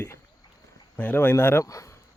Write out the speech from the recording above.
നേരെ വൈകുന്നേരം.